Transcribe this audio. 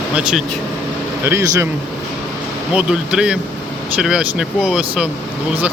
Значить, ріжемо модуль 3, черв'ячне колесо.